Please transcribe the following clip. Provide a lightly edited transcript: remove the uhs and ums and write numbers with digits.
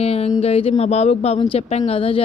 ఇంకైతే మా బాబుకి పాపం చెప్పాం కదా.